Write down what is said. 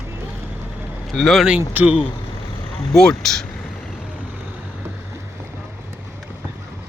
Learning to boat.